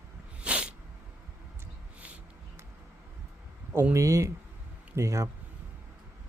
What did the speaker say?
องค์นี้ นี่ครับ